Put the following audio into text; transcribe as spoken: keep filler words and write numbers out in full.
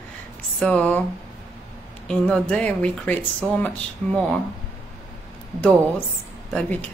So in a day we create so much more doors that we can.